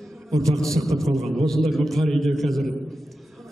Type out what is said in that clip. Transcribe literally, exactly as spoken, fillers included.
Ұрпақты сақтап қалған. Осындай бір қара үйде қазір.